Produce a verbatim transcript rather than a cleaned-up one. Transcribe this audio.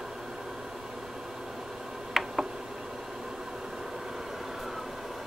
(no speech)